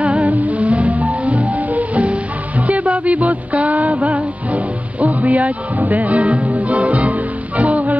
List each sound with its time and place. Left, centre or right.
0.0 s music: right